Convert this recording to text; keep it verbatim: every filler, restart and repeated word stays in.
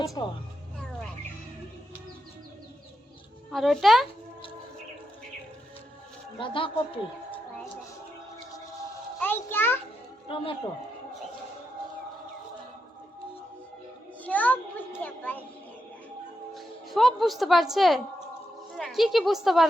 আর ওইটা? বাঁধাকপি। টমেটো। সব বুঝতে পারছে। সব বুঝতে পারছে? কি কি বুঝতে পারল?